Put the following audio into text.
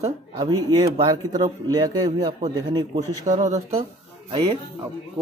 अभी ये बाहर की तरफ ले आके भी आपको देखने की कोशिश कर रहा हूँ दोस्तों। आइए आपको।